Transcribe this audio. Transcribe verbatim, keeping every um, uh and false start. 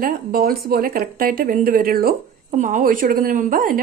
Balls പോലെ കറക്റ്റായിട്ട് വെന്ത് വരുള്ളൂ. അപ്പോൾ മാവ് ഒഴിച്ചു കൊടുക്കുന്നതിന് മുമ്പ് അതിന്റെ